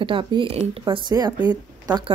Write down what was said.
අපි ඊට පස්සේ අපේ.